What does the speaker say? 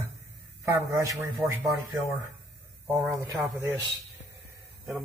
Fiberglass reinforced body filler all around the top of this. That'll